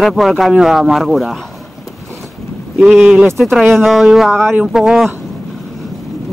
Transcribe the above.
Por el camino de la amargura. Y le estoy trayendo hoy a Gary un poco.